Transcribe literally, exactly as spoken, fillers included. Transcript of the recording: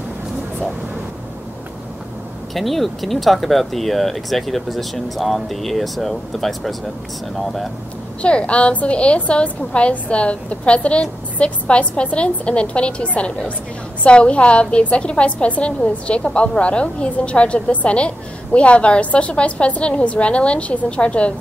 So. Can you can you talk about the uh, executive positions on the A S O, the vice presidents and all that? Sure. Um, so the A S O is comprised of the president, six vice presidents, and then twenty-two senators. So we have the executive vice president, who is Jacob Alvarado. He's in charge of the Senate. We have our social vice president, who's Renalyn. She's in charge of